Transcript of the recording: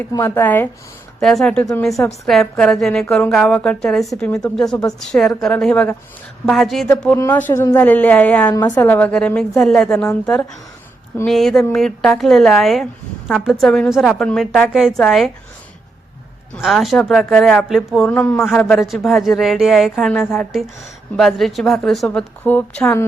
मत आहे. त्यासाठी तुम्ही सबस्क्राईब करा, जेणेकरून गावाकडच्या रेसिपी मी तुमच्यासोबत शेअर कराल. हे बघा, भाजी इथं पूर्ण शिजून झालेली आहे आणि मसाला वगैरे मिक्स झालेला आहे. त्यानंतर मी इथं मीठ टाकलेलं आहे. आपलं चवीनुसार आपण मीठ टाकायचं आहे. अशा प्रकारे आपली पूर्ण हरभऱ्याची भाजी रेडी आहे खाण्यासाठी. बाजरीची भाकरीसोबत खूप छान.